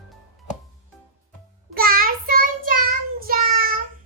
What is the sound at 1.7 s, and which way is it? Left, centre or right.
Child singing, right.